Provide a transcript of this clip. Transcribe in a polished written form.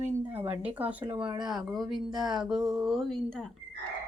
Govinda వడ్డీ కాసులవాడ గోవింద గోవింద.